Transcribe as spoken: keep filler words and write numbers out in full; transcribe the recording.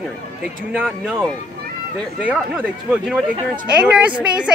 They do not know. They, they are no. They well, you know what ignorance? Ignorance means.